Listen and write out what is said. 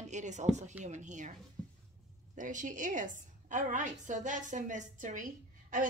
It is also human hair. There she is. All right, so that's a mystery. I mean,